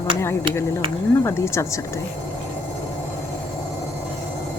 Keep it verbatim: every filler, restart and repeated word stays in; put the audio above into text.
കൂടെ ആ ഇടികല്ലിൽ ഒന്ന് പതിയെ ചതച്ചെടുത്തേ.